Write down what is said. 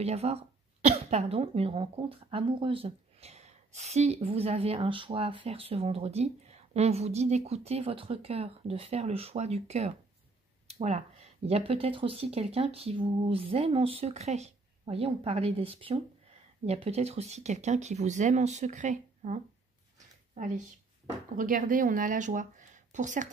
Y avoir, pardon, une rencontre amoureuse. Si vous avez un choix à faire ce vendredi, on vous dit d'écouter votre cœur, de faire le choix du cœur. Voilà. Il y a peut-être aussi quelqu'un qui vous aime en secret. Vous voyez, on parlait d'espions. Il y a peut-être aussi quelqu'un qui vous aime en secret. Hein. Allez, regardez, on a la joie. Pour certains,